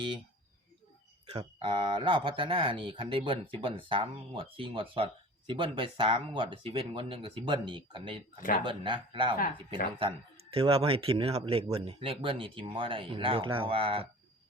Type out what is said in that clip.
ครับ ลาวพัฒนานี่คันได้เบิ้ลสิเบิ้ลสามงวดสี่งวดซ้อน สิเบิ้ลไปสามงวด สิเว้นงวดหนึ่งก็สิเบิ้ลอีก คันได้เบิ้ลนะ ลาวนี่สิเป็นจังซั่น ถือว่าบ่ให้ถิ่มเลยนะครับ เลขเบิ้ลนี่ เลขเบิ้ลนี่ถิ่มบ่ได้ ลาว เลขลาว เพราะว่า ครับ